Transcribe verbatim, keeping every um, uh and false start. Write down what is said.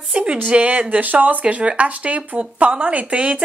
Petit budget de choses que je veux acheter pour pendant l'été.